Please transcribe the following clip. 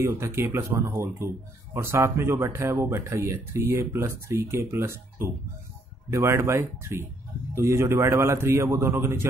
होता है k plus 1 whole cube, और साथ में जो बैठा है वो बैठा ही है 3a plus 3k plus 2 divide by 3। तो ये जो डिवाइड वाला 3 है वो दोनों के नीचे।